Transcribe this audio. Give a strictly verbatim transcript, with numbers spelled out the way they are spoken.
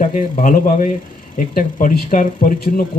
তাকে ভালোভাবে একটা পরিষ্কার পরিচ্ছন্ন।